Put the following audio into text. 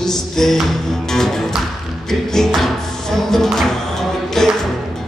Tuesday, pick me up from the market.